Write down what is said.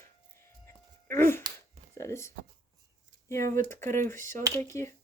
Зараз. Я відкрив все-таки.